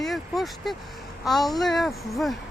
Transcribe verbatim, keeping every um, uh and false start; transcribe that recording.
Кошти, але в